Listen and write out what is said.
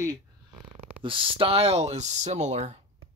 The style is similar.